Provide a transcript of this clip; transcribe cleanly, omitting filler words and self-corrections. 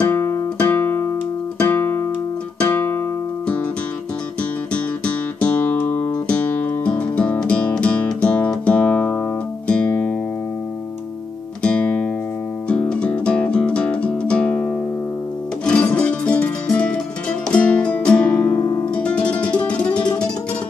(no speech)